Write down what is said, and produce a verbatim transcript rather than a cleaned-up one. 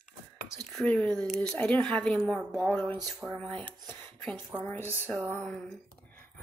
So it's really, really loose. I didn't have any more ball joints for my Transformers, so um,